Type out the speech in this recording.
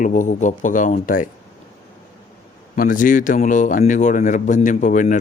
బహు గొప్పగా ఉంటాయి. మన జీవితంలో అన్నీ కూడా నిర్బంధింపబడిన.